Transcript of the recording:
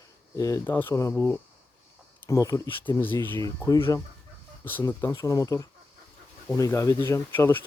Daha sonra bu motor iç temizleyiciyi koyacağım. Isındıktan sonra motor onu ilave edeceğim. Çalıştır.